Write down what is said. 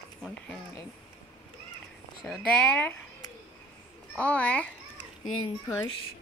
One-handed. So there, or you can push.